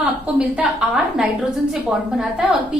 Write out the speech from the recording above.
आपको मिलता है आर नाइट्रोजन से बॉन्ड बनाता है और पी।